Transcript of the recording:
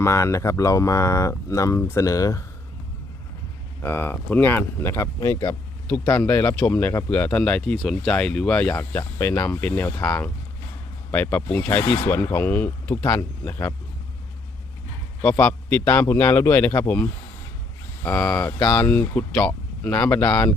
มาณนะครับ เรามานำเสนอ ผลงานนะครับให้กับทุกท่านได้รับชมนะครับเผื่อท่านใดที่สนใจหรือว่าอยากจะไปนำเป็นแนวทาง ไปปรับปรุงใช้ที่สวนของทุกท่านนะครับ ก็ฝากติดตามผลงานเราด้วยนะครับผม การขุดเจาะน้ำบาดาล